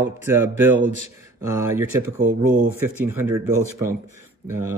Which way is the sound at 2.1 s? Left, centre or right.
Right.